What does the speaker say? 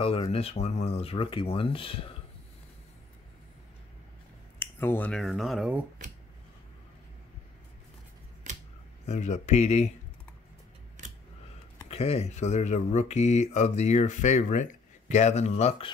Color in this one, one of those rookie ones. Nolan Arenado. There's a Petey. Okay, so there's a rookie of the year favorite, Gavin Lux.